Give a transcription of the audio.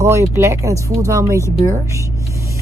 Rode plek en het voelt wel een beetje beurs.